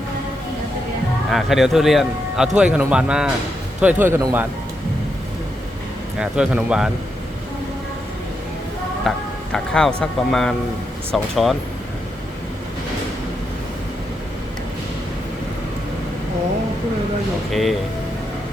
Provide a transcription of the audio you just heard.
ข้าวเหนียวทุเรียน เอาถ้วยขนมหวานมา ถ้วยขนมหวาน ถ้วยขนมหวาน ตักข้าวสักประมาณ2ช้อน อ๋อก็เลยได้ โอเค